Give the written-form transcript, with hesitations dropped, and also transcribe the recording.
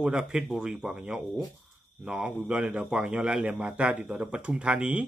ဝဲဒၣ် เพชรบุรี ပှၤကညီအိၣ် ဝံၤဘျီန့ၣ်ဒီး ပှၤကညီလၢအလဲၤမၤတၢ်ဒ်သိးဒီး ปทุมธานี